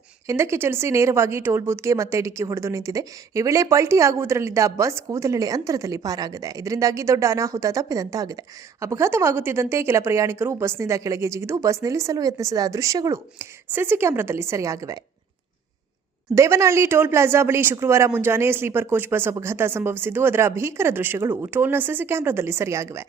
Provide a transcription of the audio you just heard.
ಹಿಂದಕ್ಕೆ ಚಲಿಸಿ ನೇರವಾಗಿ ಟೋಲ್ ಬೂತ್ಗೆ ಮತ್ತೆ ಡಿಕ್ಕಿ ಹೊಡೆದು ನಿಂತಿದೆ. ಈ ವೇಳೆ ಪಲ್ಟಿಯಾಗುವುದರಲ್ಲಿದ್ದ ಬಸ್ ಕೂದಲೆಳೆ ಅಂತರದಲ್ಲಿ ಪಾರಾಗಿದೆ. ಇದರಿಂದಾಗಿ ದೊಡ್ಡ ಅನಾಹುತ ತಪ್ಪಿದಂತಾಗಿದೆ. ಅಪಘಾತವಾಗುತ್ತಿದ್ದಂತೆ ಕೆಲ ಪ್ರಯಾಣಿಕರು ಬಸ್ನಿಂದ ಕೆಳಗೆ ಜಿಗಿದು ಬಸ್ ನಿಲ್ಲಿಸಲು ಯತ್ನಿಸಿದ ದೃಶ್ಯಗಳು ಸಿಸಿ ಕ್ಯಾಮೆರಾದಲ್ಲಿ ಸೆರೆಯಾಗಿವೆ. ದೇವನಹಳ್ಳಿ ಟೋಲ್ ಪ್ಲಾಜಾ ಬಳಿ ಶುಕ್ರವಾರ ಮುಂಜಾನೆ sleeper coach bus ಅಪಘಾತ ಸಂಭವಿಸಿದ್ದು, ಅದರ ಭೀಕರ ದೃಶ್ಯಗಳು ಟೋಲ್ನ ಸಿಸಿ ಕ್ಯಾಮೆರಾದಲ್ಲಿ ಸೆರೆಯಾಗಿವೆ.